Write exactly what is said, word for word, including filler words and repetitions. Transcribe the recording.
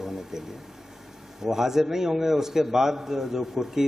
होने के लिए, वो हाजिर नहीं होंगे। उसके बाद जो कुर्की।